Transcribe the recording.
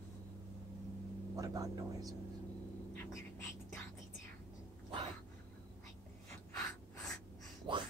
What about noises? I'm gonna make donkey sounds. What? Like, What?